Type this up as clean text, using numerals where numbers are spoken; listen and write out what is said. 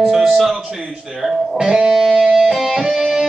So subtle change there.